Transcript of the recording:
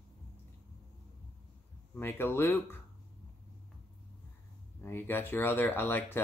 Make a loop. Now you got your other, I like to